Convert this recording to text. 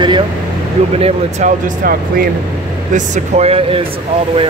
Video, you'll have been able to tell just how clean this Sequoia is all the way